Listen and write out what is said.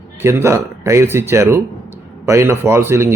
కింద టైల్స్ ఇచ్చారు, పైన ఫాల్ సీలింగ్.